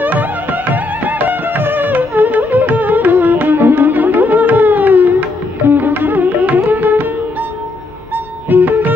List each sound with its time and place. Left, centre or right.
0.0 s music: right
8.5 s music: right